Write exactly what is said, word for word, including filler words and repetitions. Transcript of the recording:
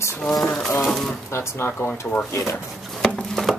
Or, um, that's not going to work either.